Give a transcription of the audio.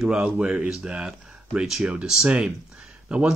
Out where is that ratio the same. Now, one